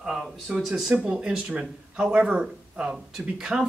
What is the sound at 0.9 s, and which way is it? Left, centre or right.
Speech, centre.